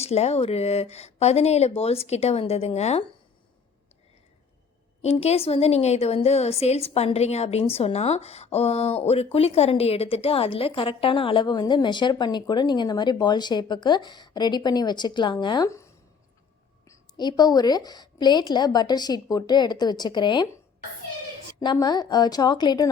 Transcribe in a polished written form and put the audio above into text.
ஒரு 17 பால்ஸ் கிட்ட வந்ததுங்க. இன்கேஸ் வந்து நீங்கள் இதை வந்து சேல்ஸ் பண்ணுறீங்க அப்படின்னு சொன்னால் ஒரு குழிக்கரண்டி எடுத்துகிட்டு அதில் கரெக்டான அளவை வந்து மெஷர் பண்ணி கூட நீங்கள் இந்த மாதிரி பால் ஷேப்புக்கு ரெடி பண்ணி வச்சுக்கலாங்க. இப்போ ஒரு பிளேட்டில் பட்டர் ஷீட் போட்டு எடுத்து வச்சுக்கிறேன். நம்ம சாக்லேட்டும்.